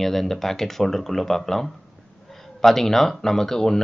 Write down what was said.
அதை இந்த பேக்கெட் ஃபோல்டருக்குள்ளே பார்க்கலாம். பார்த்தீங்கன்னா நமக்கு 1.